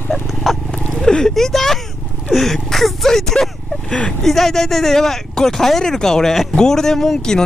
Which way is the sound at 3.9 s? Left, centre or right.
Left.